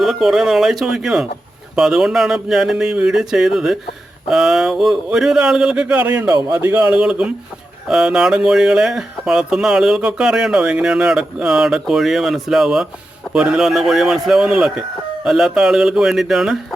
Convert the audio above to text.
കുറേ നാളായി ചോദിക്കുന്നതാണ്. അപ്പോൾ അതുകൊണ്ടാണ് ഞാനിന്ന് ഈ വീഡിയോ ചെയ്തത്. ഒരുവിധ ആളുകൾക്കൊക്കെ അറിയുണ്ടാവും, അധികം ആളുകൾക്കും നാടൻ കോഴികളെ വളർത്തുന്ന ആളുകൾക്കൊക്കെ അറിയണ്ടാവും എങ്ങനെയാണ് അടക്കോഴിയെ മനസ്സിലാവുക, പൊരുന്നിൽ വന്ന കോഴിയെ മനസ്സിലാവുക എന്നുള്ളതൊക്കെ. അല്ലാത്ത ആളുകൾക്ക് വേണ്ടിയിട്ടാണ്.